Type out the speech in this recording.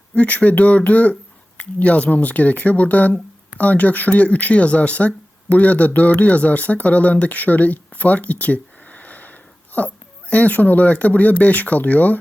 3 ve 4'ü yazmamız gerekiyor. Buradan ancak şuraya 3'ü yazarsak, buraya da 4'ü yazarsak aralarındaki şöyle fark 2. En son olarak da buraya 5 kalıyor.